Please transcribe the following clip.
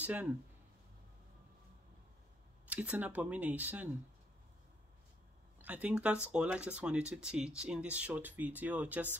It's an abomination. I think that's all I just wanted to teach in this short video. Just